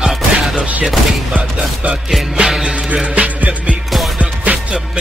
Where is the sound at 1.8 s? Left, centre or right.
Right.